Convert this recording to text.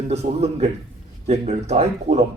என்று சொல்லுங்கள். எங்கள் தாய்க்குலம்.